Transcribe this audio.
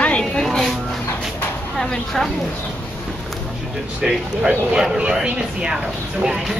Having trouble. State type of weather, right? Same as Seattle. So we